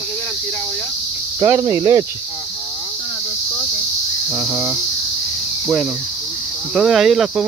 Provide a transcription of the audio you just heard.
Se hubieran tirado ya. Carne y leche. Ajá. Son las dos cosas. Ajá. Bueno, entonces ahí las podemos.